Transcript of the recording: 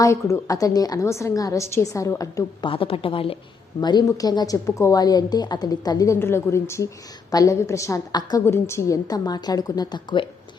నాయకుడు, అతన్ని అనవసరంగా అరెస్ట్ చేశారు అంటూ బాధపడ్డవాళ్లే. మరీ ముఖ్యంగా చెప్పుకోవాలి అంటే అతడి తల్లిదండ్రుల గురించి, పల్లవి ప్రశాంత్ అక్క గురించి ఎంత మాట్లాడుకున్నా తక్కువే.